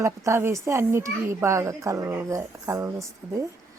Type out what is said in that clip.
కలుపుతా వేస్తే అన్నిటికీ బాగా కలర్ వస్తుంది.